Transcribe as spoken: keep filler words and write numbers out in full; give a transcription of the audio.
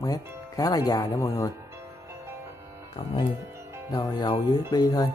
Mét, khá là dài đó mọi người. Cổng này đòi dầu u ét bê thôi.